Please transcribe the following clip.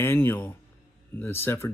Daniel, the Sefer.